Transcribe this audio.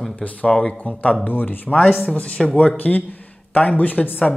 Pessoal e contadores. Mas se você chegou aqui, está em busca de saber